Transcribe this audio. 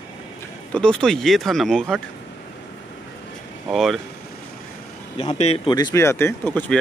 तो दोस्तों ये था नमो घाट, और यहाँ पे टूरिस्ट भी आते हैं, तो कुछ।